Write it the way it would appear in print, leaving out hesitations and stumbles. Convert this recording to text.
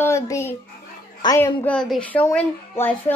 I am gonna be showing what I